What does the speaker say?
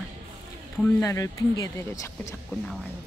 봄날을 핑계대고 자꾸 자꾸 나와요.